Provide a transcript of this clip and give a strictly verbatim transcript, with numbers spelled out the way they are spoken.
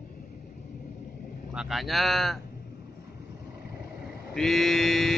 Makanya di